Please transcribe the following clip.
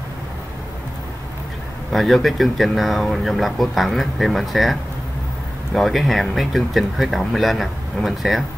Và vô cái chương trình vòng lặp vô tận á, thì mình sẽ gọi cái hàm mấy chương trình khởi động mình lên nè, rồi mình sẽ.